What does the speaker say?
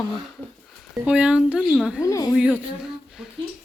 Uyandın mı? Uyuyordun.